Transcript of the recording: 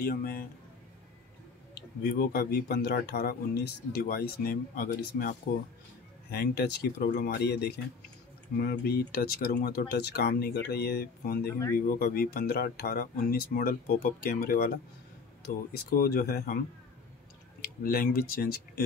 Video में Vivo का V15 18 19 device name, अगर इसमें आपको हैंग टच की प्रॉब्लम आ रही है, देखें मैं अभी टच करूँगा तो टच काम नहीं कर रहा है। ये फ़ोन देखें वीवो का V15 18 19 model popup कैमरे वाला। तो इसको जो है हम लैंग्वेज चेंज।